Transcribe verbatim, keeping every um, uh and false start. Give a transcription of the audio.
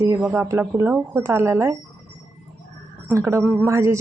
हे बघा, आपला पुलाव होत आलेला आहे. इकडं भाजी.